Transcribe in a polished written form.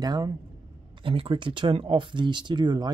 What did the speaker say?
Down. Let me quickly turn off the studio light.